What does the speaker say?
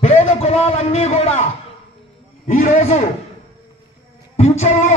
పేద కులాలన్నీ కూడా ఈరోజు పింఛన్లు.